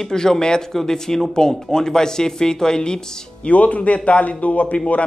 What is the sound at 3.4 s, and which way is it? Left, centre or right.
Speech, left.